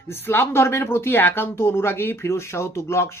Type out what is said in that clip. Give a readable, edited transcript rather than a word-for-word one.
ইসলাম ধর্মের প্রতি একান্ত অনুরাগী ফিরোজ শাহ তুঘলক।